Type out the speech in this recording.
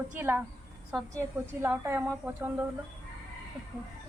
কচি লাউ, সবচেয়ে কচি লাউটাই আমার পছন্দ হলো।